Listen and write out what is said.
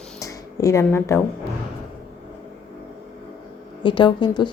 এই রান্নাটাও। এটাও কিন্তু।